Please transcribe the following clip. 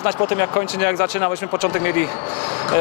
Znać po tym, jak kończy, nie jak zaczyna. Myśmy początek mieli